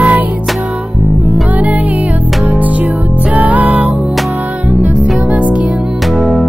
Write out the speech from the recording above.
I don't wanna hear your thoughts. You don't wanna feel my skin.